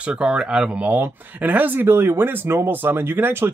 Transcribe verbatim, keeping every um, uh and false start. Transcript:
Card out of them all, and it has the ability, when it's normal summoned, you can actually